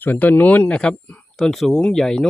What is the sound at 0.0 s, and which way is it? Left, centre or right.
Speech, left.